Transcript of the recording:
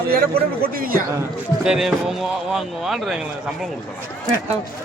எடை போட்டு இப்படி கொட்டுவீங்க. சரி, உங்க ஓனர் எங்களுக்கு சம்பளம் கொடுக்கலாம்.